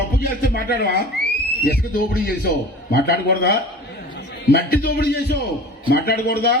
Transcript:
తప్పు చేస్తే మాట్లాడవా? ఇసుక దోపిడీ చేసావు, మాట్లాడకూడదా? మట్టి దోపిడీ చేసావు, మాట్లాడకూడదా?